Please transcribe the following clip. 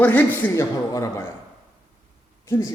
Var, hepsini yapar o arabaya. Kimisi.